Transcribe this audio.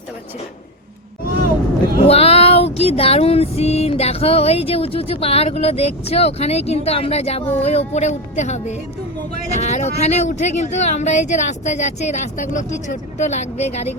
পারছি না। ওয়াও, কি দারুণ সিন! দেখো, ওই যে উঁচু উঁচু পাহাড়গুলো দেখছো, ওখানেই কিন্তু আমরা যাব। ওই ওপরে উঠতে হবে। আর ওখানে উঠে কিন্তু আমরা এই যে রাস্তায় যাচ্ছি, এই রাস্তাগুলো কি ছোট্ট লাগবে গাড়ি।